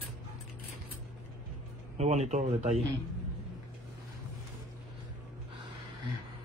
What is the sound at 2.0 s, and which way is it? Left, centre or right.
Speech, right.